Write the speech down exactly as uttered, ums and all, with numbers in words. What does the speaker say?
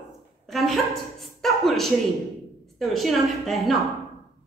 غنحط ستة وعشرين، ستة وعشرين غنحطها هنا.